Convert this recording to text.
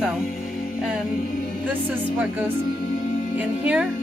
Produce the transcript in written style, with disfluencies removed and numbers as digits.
And this is what goes in here.